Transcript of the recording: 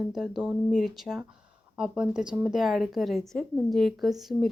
नंतर 2 मिरच्या आपण त्याच्यामध्ये ॲड करायचे, म्हणजे एकच.